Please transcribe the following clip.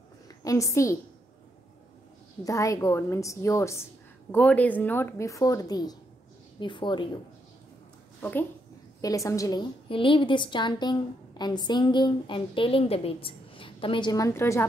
And see, thy God means yours God is not before thee, before you. Okay, પહેલે સમજી લઈએ. Leave this chanting and singing and telling the beads. તમે જે મંત્ર જાપ.